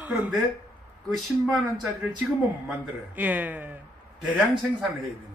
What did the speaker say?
그런데 그 10만 원짜리를 지금은 못 만들어요. 예. 대량 생산을 해야 됩니다.